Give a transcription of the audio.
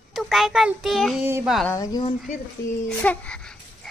तू काय करते? मी बाळाला घेऊन फिरते.